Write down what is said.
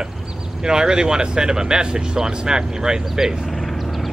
You know, I really want to send him a message, so I'm smacking him right in the face.